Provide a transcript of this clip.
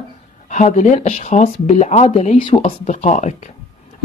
هذولين أشخاص بالعادة ليسوا أصدقائك.